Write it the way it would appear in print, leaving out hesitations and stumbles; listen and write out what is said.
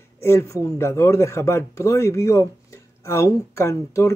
El fundador de Jabad prohibió a un cantor